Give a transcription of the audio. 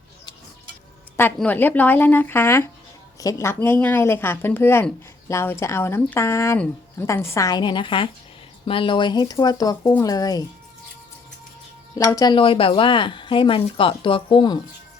ตัดหนวดเรียบร้อยแล้วนะคะ เคล็ดลับง่ายๆเลยค่ะเพื่อนๆ เราจะเอาน้ำตาลทรายเนี่ยนะคะ มาโรยให้ทั่วตัวกุ้งเลย เราจะโรยแบบว่าให้มันเกาะตัวกุ้ง